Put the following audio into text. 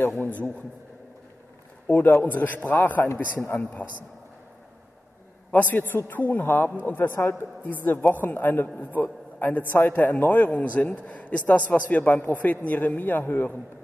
Suchen oder unsere Sprache ein bisschen anpassen. Was wir zu tun haben und weshalb diese Wochen eine Zeit der Erneuerung sind, ist das, was wir beim Propheten Jeremia hören.